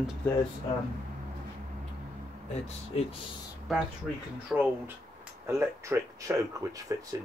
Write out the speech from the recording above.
There's it's battery controlled electric choke which fits in.